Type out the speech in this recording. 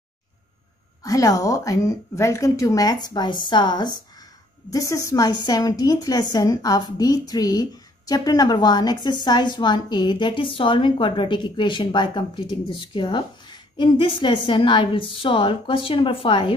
Hello and welcome to Maths by Saaz. This is my 17th lesson of D3, chapter number 1, exercise 1A, that is solving quadratic equation by completing the square. In this lesson, I will solve question number 5.